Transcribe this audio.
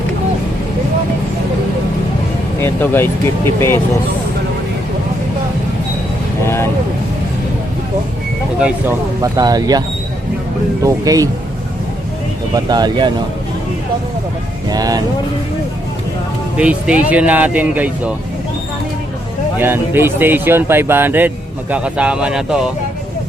Ito guys, 50 pesos. Ayan. Ito guys, oh, Batalya. 2K. Ito Batalya, no. Yan. PlayStation natin guys, oh. Yan, PlayStation 500. Magkakasama na to, oh.